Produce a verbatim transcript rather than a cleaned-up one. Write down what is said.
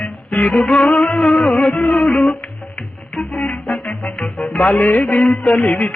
ఇదిగో చూడు భలే వింతలివి.